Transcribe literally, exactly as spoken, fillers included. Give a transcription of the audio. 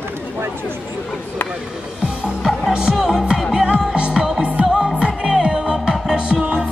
Попрошу тебя, чтобы солнце грело, попрошу.